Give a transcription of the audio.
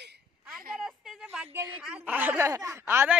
आधा रास्ते से भाग गए ये. आधा आधा.